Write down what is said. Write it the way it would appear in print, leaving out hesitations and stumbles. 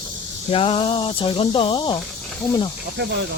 야, 잘 간다. 어머나. 앞에 봐야.